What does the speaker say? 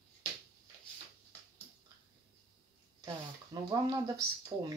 Так, ну вам надо вспомнить.